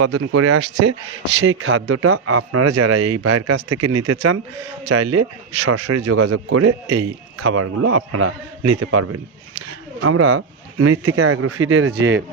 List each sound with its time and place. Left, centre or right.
0.0 s speech: right
1.4 s a man's voice: right
4.9 s speech: right
5.6 s a man's voice: right
9.6 s speech: right